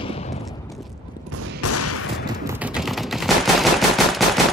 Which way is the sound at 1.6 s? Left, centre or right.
Left.